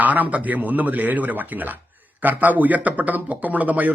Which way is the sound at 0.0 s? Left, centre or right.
Right.